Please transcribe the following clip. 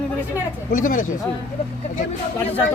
পুলিশে মেরেছে।